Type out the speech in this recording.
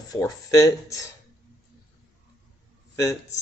For fit, fits.